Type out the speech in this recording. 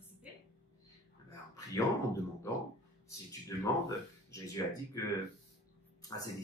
Ben, en priant, en demandant. Si tu demandes, Jésus a dit que à ses